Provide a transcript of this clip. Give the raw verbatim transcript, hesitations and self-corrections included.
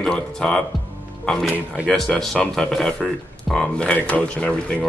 At the top, I mean, I guess that's some type of effort. Um, the head coach and everything.